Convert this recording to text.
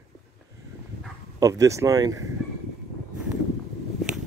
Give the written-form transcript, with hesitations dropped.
of this line.